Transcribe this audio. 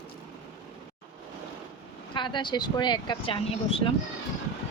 খাওয়া দাওয়া শেষ করে এক কাপ চা নিয়ে বসলাম।